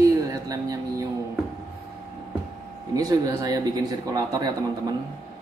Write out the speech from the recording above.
Headlampnya Mio. Ini sudah saya bikin sirkulator ya teman-teman.